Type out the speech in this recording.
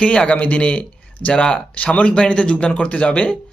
আগামী দিনে যারা সামরিক বাহিনীতে যোগদান করতে যাবে।